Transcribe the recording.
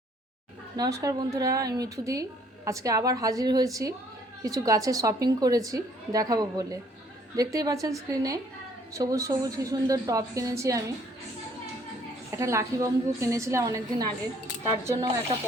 নমস্কার বন্ধুরা, আমি মিঠুদি। আজকে আবার হাজির হয়েছি, কিছু গাছের শপিং করেছি দেখাবো বলে। দেখতেই পাচ্ছেন স্ক্রিনে সবুজ সবুজ কি সুন্দর টব কিনেছি আমি। একটা লাকি বাম্বু কিনেছিলাম অনেকদিন আগে, তার জন্য একটা।